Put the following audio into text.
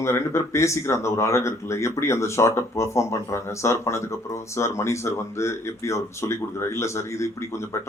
அவங்க ரெண்டு பேரும் பேசிக்கிற அந்த ஒரு அழகு இருக்குல்ல, எப்படி அந்த ஷார்ட்டை பெர்ஃபார்ம் பண்றாங்க. சார் பண்ணதுக்கப்புறம் சார் மணி சார் வந்து எப்படி அவருக்கு சொல்லி கொடுக்குறாரு, இல்லை சார் இது இப்படி கொஞ்சம் பெட்டரா.